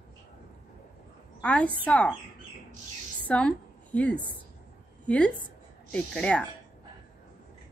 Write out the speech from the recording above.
I saw some hills. Hills, टेकड्या.